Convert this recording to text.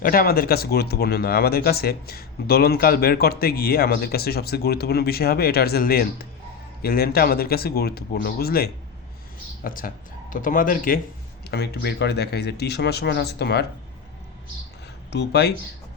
এটা আমাদের কাছে গুরুত্বপূর্ণ না। আমাদের কাছে দোলনকাল বের করতে গিয়ে আমাদের কাছে সবচেয়ে গুরুত্বপূর্ণ বিষয় হবে এটার যে লেন্থ, এই লেন্থটা আমাদের কাছে গুরুত্বপূর্ণ, বুঝলে? আচ্ছা, তো তোমাদেরকে আমি একটু বের করে দেখাই যে টি সমান সমান হচ্ছে তোমার 2 পাই।